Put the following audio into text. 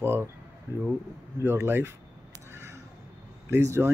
For you, your life. Please join.